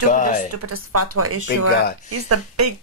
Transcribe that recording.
Guy. Stupidest fatwa issuer. Big guy. He's the big.